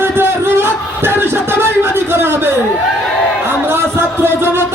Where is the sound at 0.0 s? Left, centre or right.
Right.